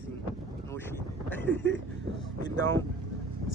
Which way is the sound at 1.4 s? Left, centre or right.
Left.